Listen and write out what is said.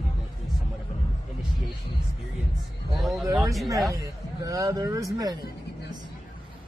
You go through somewhat of an initiation experience. Oh, there was many. There was many. Yes.